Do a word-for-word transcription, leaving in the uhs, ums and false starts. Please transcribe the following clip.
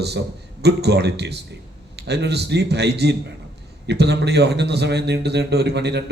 Good quality sleep. അതിനൊരു sleep hygiene വേണം. ഇപ്പം നമ്മൾ ഈ ഉറങ്ങുന്ന സമയം നീണ്ടു നീണ്ട് ഒരു മണി, രണ്ട്.